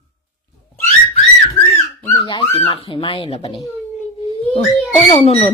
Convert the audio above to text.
นี่ยายสิมัดให้ใหม่ละบัดนี้ โอ้ย โน โน โน